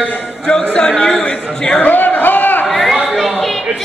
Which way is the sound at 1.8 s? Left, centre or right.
Left.